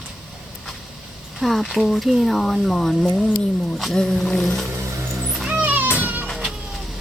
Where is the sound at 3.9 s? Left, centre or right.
Centre.